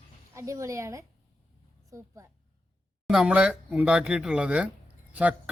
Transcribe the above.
അടിപൊളിയാണ്, സൂപ്പർ. നമ്മൾ ഉണ്ടാക്കിയിട്ടുള്ളത് ചക്ക.